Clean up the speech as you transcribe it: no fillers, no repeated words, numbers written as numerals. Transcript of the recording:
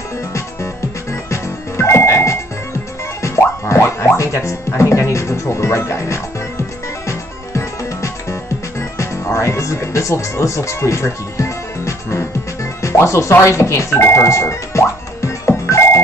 Alright, I think I need to control the red guy now. Alright, this looks pretty tricky. Also, sorry if you can't see the cursor.